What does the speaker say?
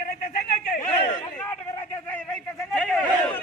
ರೈತ ಸಂಘಕ್ಕೆ, ಕರ್ನಾಟಕ ರಾಜ್ಯ ರೈತ ಸಂಘಕ್ಕೆ.